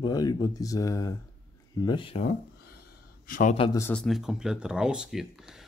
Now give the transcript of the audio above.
Über diese Löcher. Schaut halt, dass das nicht komplett rausgeht.